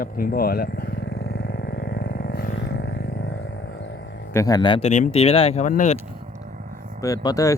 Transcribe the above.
ครับถึงบ่อแล้ว กังหันน้ำตัวนี้มันตีไม่ได้ครับมันเนิด เปิดมอเตอร์